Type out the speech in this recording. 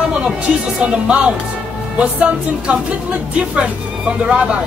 Sermon of Jesus on the Mount was something completely different from the rabbis.